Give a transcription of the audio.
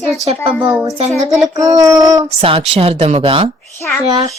చెప్పబోవు సంగతులకు సాక్ష్యార్థముగా.